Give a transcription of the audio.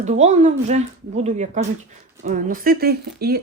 Задоволена вже буду, як кажуть, носити і.